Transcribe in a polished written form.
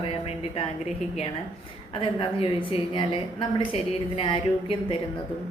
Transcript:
പറയാൻ വേണ്ടിയിട്ട് ആഗ്രഹിക്കുകയാണ്. അതെന്താണെന്ന് ചോദിച്ചു കഴിഞ്ഞാൽ നമ്മുടെ ശരീരത്തിന് ആരോഗ്യം തരുന്നതും.